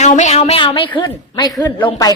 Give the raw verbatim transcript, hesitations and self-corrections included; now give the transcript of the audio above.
เอาไม่เอาไม่เอาไม่ขึ้น ไม่ขึ้นลงไป